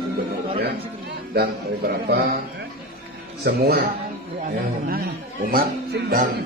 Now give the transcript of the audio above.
Gubernur, ya, dan beberapa semua, ya, umat dan.